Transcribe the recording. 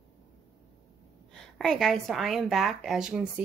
Alright guys, so I am back. As you can see,